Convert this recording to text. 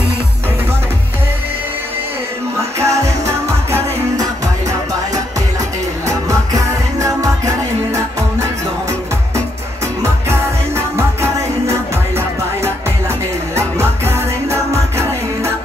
Everybody. Macarena, Macarena, baila, baila, ela, ela. Macarena, Macarena, all night long. Macarena, Macarena, baila, baila, ela, ela. Macarena, Macarena.